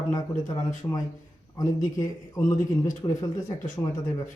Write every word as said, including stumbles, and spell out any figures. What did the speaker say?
না করে তারা অনেক সময় অনেক দিকে অন্যদিকে ইনভেস্ট করে ফেলতেছে, একটা সময় তাদের ব্যবসা।